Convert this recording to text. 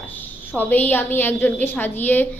সবেই আমি একজনকে সাজিয়ে।